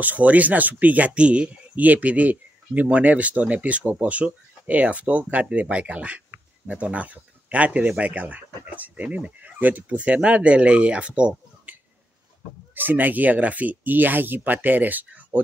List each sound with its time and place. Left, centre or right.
0.0 s speech: right
12.7 s speech: right